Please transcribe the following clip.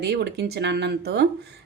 ఉడికించిన అన్నంతో.